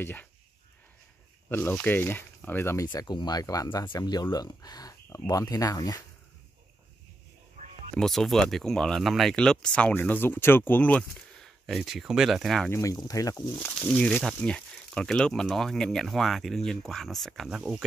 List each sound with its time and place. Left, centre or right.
0.0 s speech: left
1.5 s speech: centre
2.9 s speech: left
3.6 s speech: left
7.9 s speech: centre
9.9 s speech: left
11.4 s speech: centre
12.8 s speech: left
13.5 s speech: left; by 17.6 s centre
17.6 s speech: centre